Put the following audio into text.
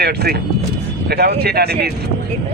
আসছি। এটা হচ্ছে ইনানি বিচ।